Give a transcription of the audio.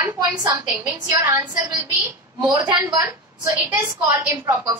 Point something means your answer will be more than 1. So it is called improper.